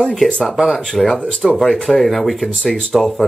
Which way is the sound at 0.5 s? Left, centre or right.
Centre.